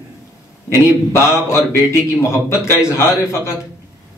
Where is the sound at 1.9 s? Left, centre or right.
Left.